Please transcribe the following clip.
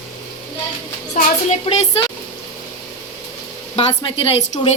సాసులు ఎప్పుడు వేస్తావు? Basmati rice 2 days.